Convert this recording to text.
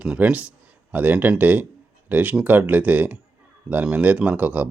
Friends, అదేంటంటే ration కార్డులు అయితే దాని మీద అయితే మనకు ఒక.